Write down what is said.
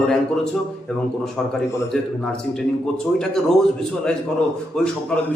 Rank করেছো এবং কোনো সরকারি কলেজে তুমি নার্সিং ট্রেনিং করছো, ওইটাকে রোজ ভিজুয়ালাইজ করো, ওই স্বপ্নটা তুমি।